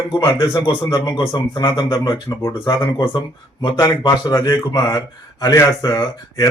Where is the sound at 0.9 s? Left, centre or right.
Left.